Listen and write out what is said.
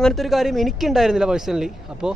അങ്ങനത്തെ ഒരു കാര്യം എനിക്കുണ്ടായിരുന്നില്ല പേഴ്സണലി. അപ്പോൾ